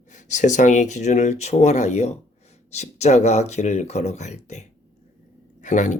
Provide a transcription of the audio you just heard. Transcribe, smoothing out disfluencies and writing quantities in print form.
세상의 기준을 초월하여 십자가 길을 걸어갈 때 하나님.